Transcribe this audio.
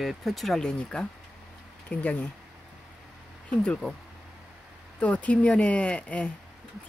표출하려니까 굉장히 힘들고, 또 뒷면에.